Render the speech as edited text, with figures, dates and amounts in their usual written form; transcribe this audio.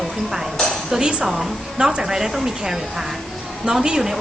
ขึ้นไป ตัวที่ 2 นอกจากรายได้ต้องมี career path น้องที่อยู่ใน